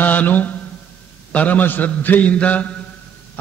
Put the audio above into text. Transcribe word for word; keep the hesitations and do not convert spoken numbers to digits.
ನಾನು ಪರಮ ಶ್ರದ್ಧೆಯಿಂದ.